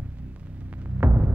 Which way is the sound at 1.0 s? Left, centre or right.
Right.